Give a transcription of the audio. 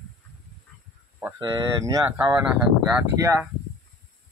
પછી ન્યા ખાવાના છે ગાંઠિયા.